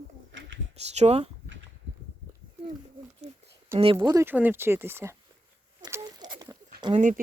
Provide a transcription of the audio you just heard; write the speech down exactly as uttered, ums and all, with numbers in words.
Що? Не будуть. Не будуть вони вчитися? Вони.